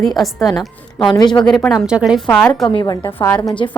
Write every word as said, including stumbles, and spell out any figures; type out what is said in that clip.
असतं ना, नॉनव्हेज वगैरे पण आमच्याकडे फार कमी बनतं, फार म्हणजे.